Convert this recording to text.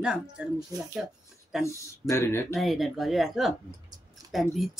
मजाले मुछिराख्यो, त्यहाँदेखि marinate. Marinate गरिराख्यो, त्यहाँदेखि।